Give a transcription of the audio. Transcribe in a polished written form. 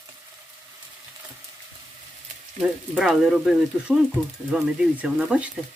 Ми брали, робили тушонку з вами, дивіться, вона, бачите,